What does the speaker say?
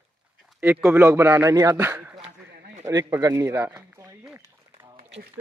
एक को व्लॉग बनाना नहीं आता और एक पकड़ नहीं रहा।